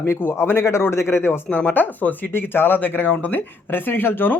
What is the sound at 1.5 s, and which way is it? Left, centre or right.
Speech, left.